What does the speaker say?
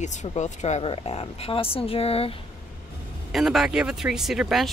Seats for both driver and passenger. In the back you have a three-seater bench.